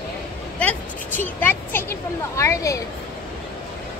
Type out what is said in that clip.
That's cheap. That's taken from the artist.